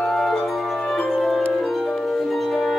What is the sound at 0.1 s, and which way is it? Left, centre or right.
Music, centre.